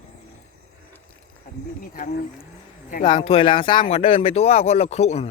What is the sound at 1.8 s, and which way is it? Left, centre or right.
Speech, left.